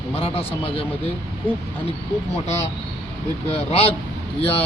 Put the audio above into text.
मराठा समाजामध्ये खूप आणि खूप मोठा एक राग या.